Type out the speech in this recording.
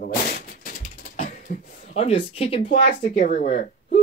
The way. I'm just kicking plastic everywhere.